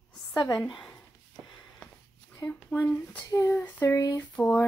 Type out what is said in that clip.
7. Okay, 1, 2, 3, 4,